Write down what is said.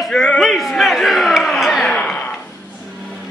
We smash it!